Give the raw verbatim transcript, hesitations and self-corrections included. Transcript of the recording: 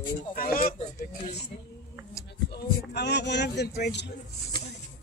I want, I want one of the bridge.